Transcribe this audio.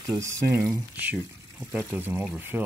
To assume, shoot, hope that doesn't overfill.